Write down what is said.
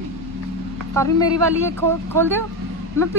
पारुल मेरी वाली ये खोल दो। मैं।